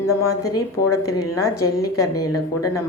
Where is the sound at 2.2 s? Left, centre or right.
Left.